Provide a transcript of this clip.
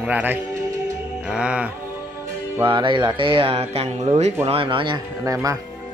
Ra đây. Và đây là cái căn lưới của nó em nói nha anh em ha.